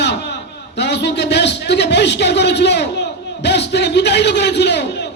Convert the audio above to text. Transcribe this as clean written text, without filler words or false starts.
তারা রাসূলকে দেশ থেকে বহিষ্কার করেছিল, দেশ থেকে বিতাড়িত করেছিল।